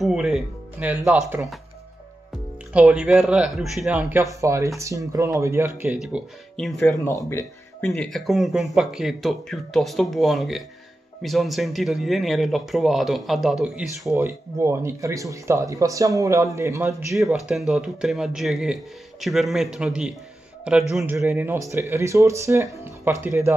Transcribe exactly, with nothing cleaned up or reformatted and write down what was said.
Pure nell'altro Oliver riuscite anche a fare il sincro nove di archetipo Infernobile, quindi è comunque un pacchetto piuttosto buono che mi sono sentito di tenere e l'ho provato, ha dato i suoi buoni risultati. Passiamo ora alle magie, partendo da tutte le magie che ci permettono di raggiungere le nostre risorse, a partire da